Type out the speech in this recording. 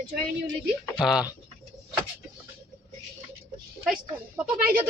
જોઈન્યુ લીધી. હા. કઈશ થોડું પપ્પા પાસે જતો.